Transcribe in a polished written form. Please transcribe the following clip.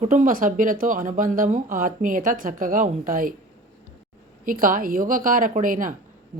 కుటుంబ సభ్యులతో అనుబంధము, ఆత్మీయత చక్కగా ఉంటాయి. ఇక యోగకారకుడైన.